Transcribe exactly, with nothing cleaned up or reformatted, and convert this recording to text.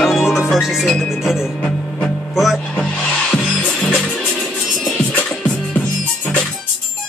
I don't know what the fuck she said in the beginning, but.